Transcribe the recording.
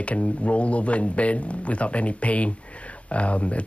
I can roll over in bed without any pain.